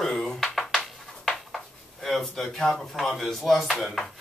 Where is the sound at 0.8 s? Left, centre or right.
Centre.